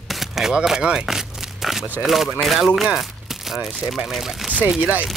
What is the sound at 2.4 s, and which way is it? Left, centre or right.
Speech, centre.